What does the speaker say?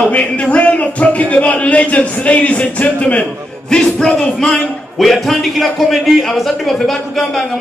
We're in the realm of talking about legends, ladies and gentlemen. This brother of mine, we yatandikira comedy, abazadde baffe batugambanga.